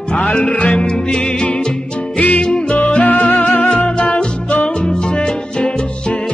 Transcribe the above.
Al rendir ignoradas doncellas.